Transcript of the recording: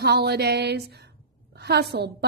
Holidays, hustle,